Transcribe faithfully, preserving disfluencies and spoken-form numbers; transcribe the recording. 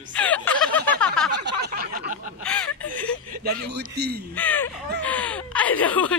Dah ada bukti. Ada.